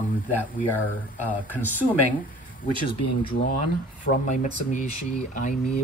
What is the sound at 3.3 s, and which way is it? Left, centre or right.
Speech, left.